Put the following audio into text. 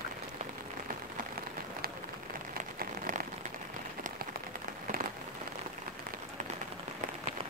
(no speech)